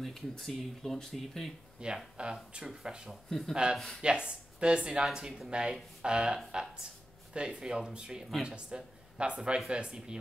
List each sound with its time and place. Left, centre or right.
0.0 s speech: centre
1.8 s speech: right
2.6 s speech: centre
3.3 s speech: centre
4.0 s speech: right